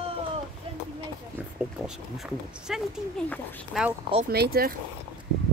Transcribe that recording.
Centimeter. Even oppassen, jongens, kom op. Centimeters. Nou, half meter.